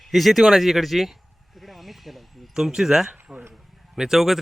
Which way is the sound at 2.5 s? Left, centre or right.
Centre.